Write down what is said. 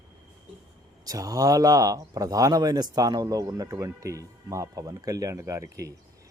చాలా ప్రధానమైన స్థానంలో ఉన్నటువంటి మా పవన్ కళ్యాణ్ గారికి.